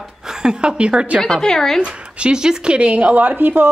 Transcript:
No, your job. You're the parent. She's just kidding. A lot of people